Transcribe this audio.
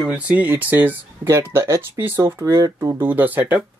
You will see it says get the HP software to do the setup.